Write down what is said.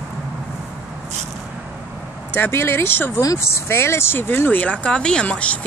Dabili risho vumfs fele shi vunuila ka viemash.